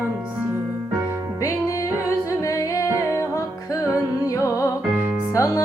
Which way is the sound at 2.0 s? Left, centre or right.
Left.